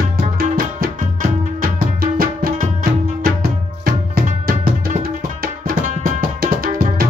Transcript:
(no speech)